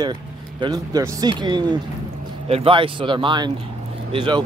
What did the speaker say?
They're seeking advice so their mind is open.